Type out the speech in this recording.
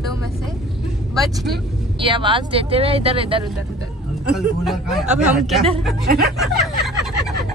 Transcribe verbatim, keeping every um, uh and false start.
में से बच के ये आवाज देते हुए इधर इधर उधर उधर। अंकल गोला। अब हम किधर?